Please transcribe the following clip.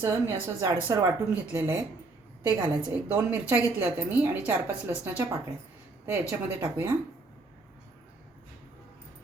मी असं जाडसर वाटून घेतलेलं आहे, ते घालायचं. एक दोन मिरच्या घेतल्या होत्या मी आणि 4-5 लसणाच्या पाकळ्या, तर याच्यामध्ये टाकूया.